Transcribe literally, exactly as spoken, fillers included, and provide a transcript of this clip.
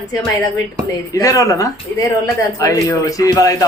మంచిగా మైదాకు పెట్టుకునేది. ఇదే రోల్లోనా? ఇదే రోల్లో దంచుకొని. అయ్యో, ఇవాళ అయితే.